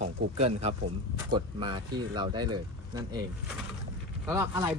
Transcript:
ของ Google ครับผมกดมาที่เราได้เลยนั่นเอง สำหรับอะไหล่